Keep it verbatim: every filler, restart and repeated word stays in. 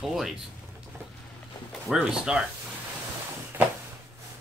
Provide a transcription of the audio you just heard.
Toys. Where do we start?